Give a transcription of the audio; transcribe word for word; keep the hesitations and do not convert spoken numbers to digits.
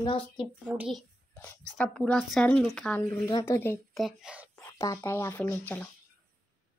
उसकी पूरी उसका पूरा सर निकाल लूँगा, तो देखते हैं भूत आता है या फिर नहीं। चलो।